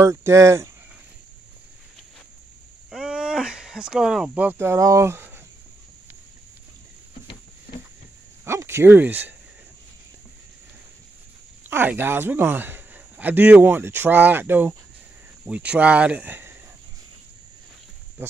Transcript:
Work that. Let's go ahead and buff that off. I'm curious. All right, guys, I did want to try it though. We tried it.